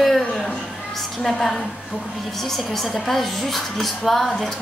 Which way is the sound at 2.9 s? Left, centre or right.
Centre.